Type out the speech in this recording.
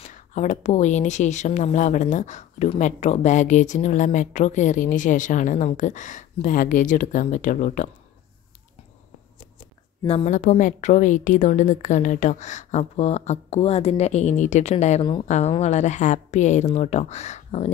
അവിടെ പോയതിന് ശേഷം നമ്മൾ അവിടെ നിന്ന് ഒരു മെട്രോ, ബാഗേജിനുള്ള മെട്രോ കയറിയതിന് ശേഷമാണ് നമുക്ക് ബാഗേജ് എടുക്കാൻ പറ്റുള്ളൂ കേട്ടോ. നമ്മളപ്പോൾ മെട്രോ വെയിറ്റ് ചെയ്തുകൊണ്ട് നിൽക്കുകയാണ് കേട്ടോ. അപ്പോൾ അക്കു അതിന്റെ എണീറ്റിട്ടുണ്ടായിരുന്നു. അവൻ വളരെ ഹാപ്പി ആയിരുന്നു കേട്ടോ. അവൻ.